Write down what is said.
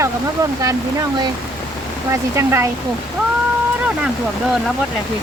ก็มาเบิ่งกันพี่น้องเลย ว่าสิจังใดกูโอ้ น้ำท่วมเดินแล้วหมดแหละพี่